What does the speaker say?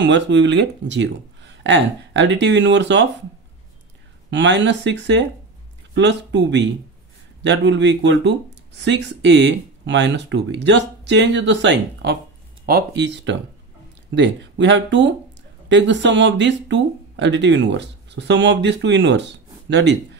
Numbers we will get 0. And additive inverse of minus 6a plus 2b, that will be equal to 6a minus 2b. Just change the sign of each term. Then we have to take the sum of these two additive inverse. So sum of these two inverse, that is